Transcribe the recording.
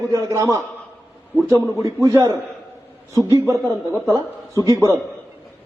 ಗ್ರಾಮ ಉಡ್ಚಮ್ಮನ ಗುಡಿ ಪೂಜಾರ ಸುಗ್ಗಿಗೆ ಬರ್ತಾರಂತ ಗೊತ್ತಲ್ಲ, ಸುಗ್ಗಿಗೆ ಬರೋದು.